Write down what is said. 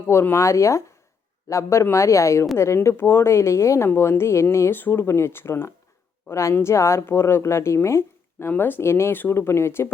ஒரு மாதிரியாக லப்பர் மாதிரி ஆயிரும். இந்த ரெண்டு போடையிலேயே நம்ம வந்து எண்ணெயை சூடு பண்ணி வச்சுக்கிறோம். ஒரு 5-6 போடுறதுக்குள்ளாட்டியுமே நம்ம எண்ணெயை சூடு பண்ணி வச்சு.